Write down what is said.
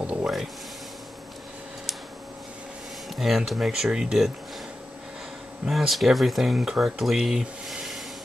The way. And to make sure you did mask everything correctly.